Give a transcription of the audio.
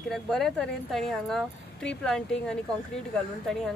कित्याक बरे तरेन तांणी हांगा ट्री प्लांटींग आनी कॉन्क्रीट घालून तांणी.